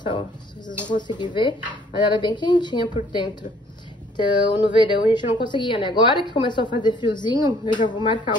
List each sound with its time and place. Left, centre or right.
0.7 s a woman's voice: centre